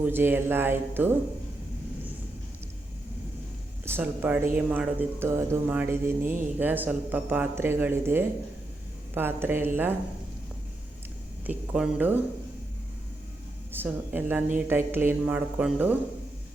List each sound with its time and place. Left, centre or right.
0.0 s speech: centre
3.8 s speech: centre
11.4 s speech: centre
13.7 s speech: centre